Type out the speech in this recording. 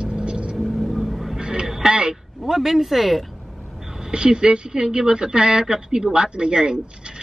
Hey. What Benny said? She said she can't give us a time because people watching the game.